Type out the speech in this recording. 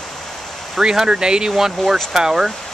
381 horsepower.